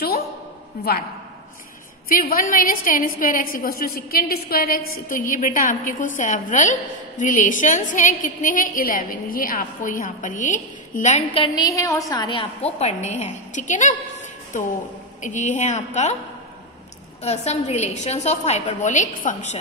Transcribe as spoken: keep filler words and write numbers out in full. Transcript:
To one. फिर one minus tan square x equals to secant square x। तो ये बेटा आपके कुछ सेवरल रिलेशंस हैं, कितने हैं? इलेवन। ये आपको यहाँ पर ये लर्न करने हैं और सारे आपको पढ़ने हैं, ठीक है ना। तो ये है आपका some relations of hyperbolic function.